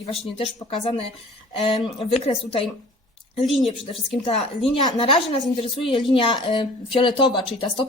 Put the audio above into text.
Właśnie też pokazany wykres tutaj, linie, przede wszystkim ta linia, na razie nas interesuje linia fioletowa, czyli ta stopa.